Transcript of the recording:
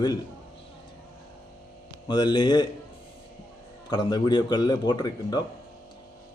முதல்லையே கடந்த வீடியோக்களில் போட்டிருக்கின்றோம்.